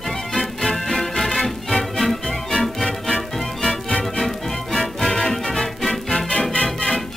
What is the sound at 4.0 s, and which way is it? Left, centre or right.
Music, centre.